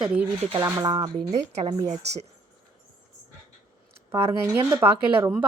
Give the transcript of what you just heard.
சரி வீட்டுக்கு கிளம்பலாம் அப்படின்னு கிளம்பியாச்சு. பாருங்கள், இங்கேருந்து பார்க்கையில ரொம்ப